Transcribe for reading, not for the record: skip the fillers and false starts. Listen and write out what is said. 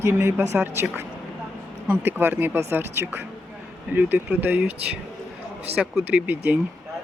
Недільний базарчик, антикварний базарчик. Люди продають всяку дрібідень.